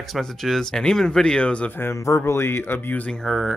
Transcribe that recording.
Text messages, and even videos of him verbally abusing her.